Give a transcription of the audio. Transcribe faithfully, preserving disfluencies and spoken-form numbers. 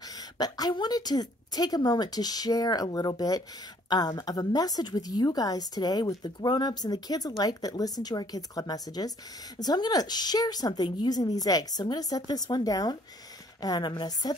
But I wanted to take a moment to share a little bit um, of a message with you guys today, with the grown-ups and the kids alike that listen to our Kids Club messages. And so I'm gonna share something using these eggs. So I'm gonna set this one down, and I'm gonna set